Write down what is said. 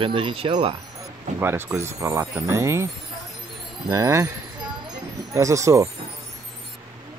Vendo, a gente ia lá. Tem várias coisas pra lá também, né? Essa sou.